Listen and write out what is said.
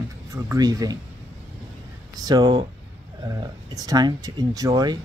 For grieving. So it's time to enjoy.